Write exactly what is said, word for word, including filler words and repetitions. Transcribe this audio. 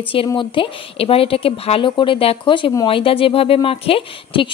এর মধ্যে। এবার এটাকে ভালো করে দেখো, সে ময়দা যেভাবে মাখে ঠিক।